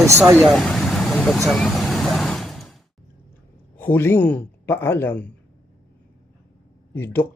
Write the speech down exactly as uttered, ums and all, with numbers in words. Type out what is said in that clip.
Kasaysayan ng bansang Maharlika. Huling paalam ni.